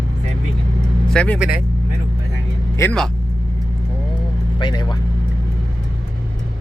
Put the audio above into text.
แซมวิ่งอะ แซมวิ่งไปไหน ไม่รู้ไปทางนี้ เห็นบ่โอ้ไปไหนวะ